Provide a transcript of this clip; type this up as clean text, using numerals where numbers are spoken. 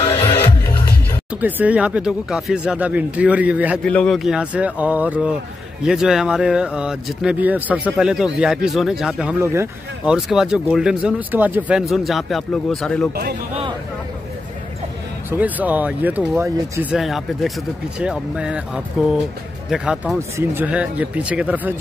तो कैसे यहाँ पे देखो काफ़ी ज़्यादा अभी एंट्री हो रही है वीआईपी लोगों की यहाँ से। और ये जो है हमारे जितने भी है, सबसे पहले तो वीआईपी जोन है जहाँ पे हम लोग हैं, और उसके बाद जो गोल्डन जोन, उसके बाद जो फैन जोन जहाँ पे आप लोग वो सारे लोग। सो गाइस ये तो हुआ, ये चीज़ें यहाँ पे देख सकते हो पीछे। अब मैं आपको दिखाता हूँ सीन जो है ये पीछे की तरफ है।